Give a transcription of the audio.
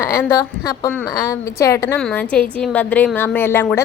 എന്തോ അപ്പം ചേട്ടനും ചേച്ചിയും ഭദ്രയും അമ്മയെല്ലാം കൂടെ.